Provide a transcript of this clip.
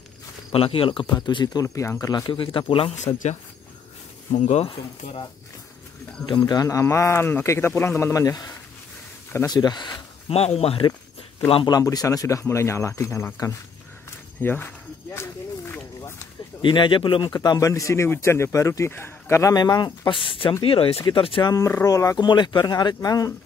Apalagi kalau ke batu situ lebih angker lagi. Oke, kita pulang saja. Monggo. Mudah-mudahan aman. Oke, kita pulang, teman-teman ya. Karena sudah mau maghrib. Itu lampu-lampu di sana sudah mulai nyala, dinyalakan. Ya. Ini aja belum ketambahan di sini hujan ya, baru di karena memang pas jam piro ya, sekitar jam 2 aku mulai bareng ngarit mang.